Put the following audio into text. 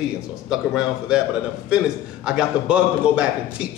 And so I stuck around for that, but I never finished. I got the bug to go back and teach.